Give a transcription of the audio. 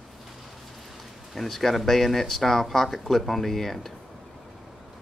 And it's got a bayonet style pocket clip on the end.